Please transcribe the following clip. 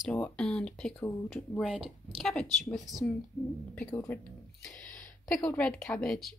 Slaw and pickled red cabbage with some pickled red cabbage.